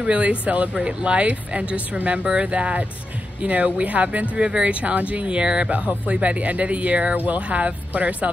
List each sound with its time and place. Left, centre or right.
0.0 s speech: right
3.4 s speech: right
5.7 s speech: right